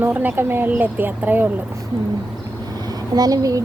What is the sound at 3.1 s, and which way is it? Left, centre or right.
Speech, right.